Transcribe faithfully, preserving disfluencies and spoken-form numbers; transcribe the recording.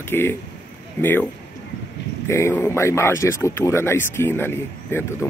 Aqui, meu, tem uma imagem de escultura na esquina ali, dentro do